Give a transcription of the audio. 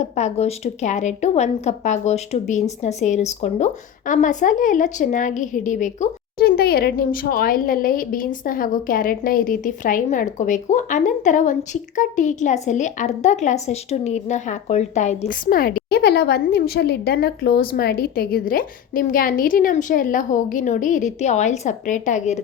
Cup ಆಗೋಷ್ಟು carrot, 1 cup ಆಗೋಷ್ಟು ಬೀನ್ಸ್ನ ಸೇರಿಸ್ಕೊಂಡು ಆ ಮಸಾಲೆ ಎಲ್ಲ ಚೆನ್ನಾಗಿ ಹಿಡಿಬೇಕು. 1ರಿಂದ 2 ನಿಮಿಷ ಆಯಿಲ್ನಲ್ಲೇ ಬೀನ್ಸ್ನ ಹಾಗೂ ಕ್ಯಾರೆಟ್ನ ಈ ರೀತಿ ಫ್ರೈ ಮಾಡ್ಕೋಬೇಕು. ಅನಂತರ ಒಂದು ಚಿಕ್ಕ ಟೀ ಗ್ಲಾಸಲ್ಲಿ ಅರ್ಧ ಗ್ಲಾಸಷ್ಟು ನೀರನ್ನ ಹಾಕೊಳ್ತಾ ಇದ್ದೀನಿ. ಮಿಕ್ಸ್ ಮಾಡಿ ಕೇವಲ 1 ನಿಮಿಷ ಲಿಡ್ಡನ್ನು ಕ್ಲೋಸ್ ಮಾಡಿ ತೆಗೆದ್ರೆ ನಿಮಗೆ ಆ ನೀರಿನ ಅಂಶ ಎಲ್ಲ ಹೋಗಿ ನೋಡಿ, ಈ ರೀತಿ ಆಯಿಲ್ ಸಪ್ರೇಟ್ ಆಗಿರುತ್ತೆ.